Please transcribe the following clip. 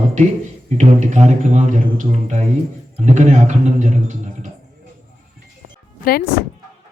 కాబట్టి ఇటువంటి కార్యక్రమాలు జరుగుతూ ఉంటాయి. అందుకనే అఖండం జరుగుతుంది అక్కడ. ఫ్రెండ్స్.